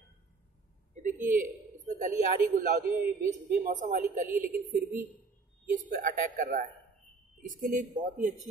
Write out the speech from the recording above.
ये देखिए इसमें कली आ रही गुलदाउदी में, ये बेमौसम वाली कली है, लेकिन फिर भी ये इस पर अटैक कर रहा है। इसके लिए एक बहुत ही अच्छी।